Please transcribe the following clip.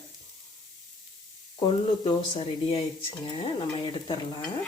கொள்ளு தோசை ரெடி ஆயிடுச்சுங்க. நம்ம எடுத்துடலாம்.